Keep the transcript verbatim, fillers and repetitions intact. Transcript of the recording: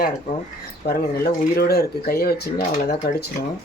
இருக்கும். பாருங்கள், இது நல்லா உயிரோடு இருக்குது. கையை வச்சிங்கன்னா அவ்வளோதான், கடிச்சிடும்.